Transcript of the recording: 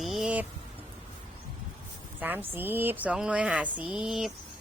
30 สองหน่วย 50